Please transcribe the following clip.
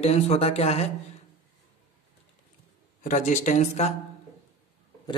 होता क्या है? रेजिस्टेंस का।